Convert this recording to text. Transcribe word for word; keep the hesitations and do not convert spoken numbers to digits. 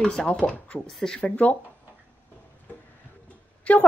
最小火煮四十分钟。这会儿。